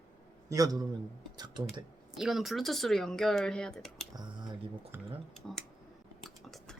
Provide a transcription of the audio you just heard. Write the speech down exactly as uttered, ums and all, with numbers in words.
이거 누르면 작동돼? 이거는 블루투스로 연결해야 되더라. 아, 리모컨이랑? 어, 됐다.